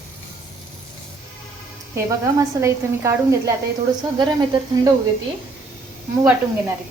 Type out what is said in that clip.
हे बघा, मसाला इथं मी काढून घेतला. आता हे थोडंसं गरम आहे तर थंड होऊ देते, मग वाटून घेणार आहे.